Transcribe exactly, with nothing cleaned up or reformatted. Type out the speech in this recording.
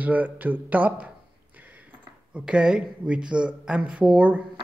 Uh, to tap, okay, with the M four.